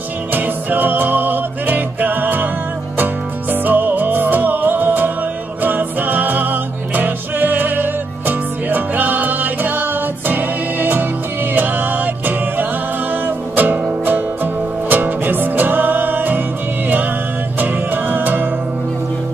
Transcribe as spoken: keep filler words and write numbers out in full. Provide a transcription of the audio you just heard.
Несет река, соль в глазах лежит, сверкая тихий океан, бескрайний океан.